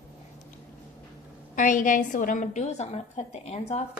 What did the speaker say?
Alright, you guys, so what I'm gonna do is I'm gonna cut the ends off.